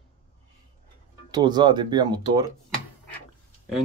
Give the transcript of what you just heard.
Tu odzadaj je bio motor.